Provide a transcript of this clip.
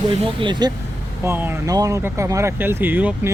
Dubai મોકલે છે, પણ 99% મારા ખ્યાલથી યુરોપની.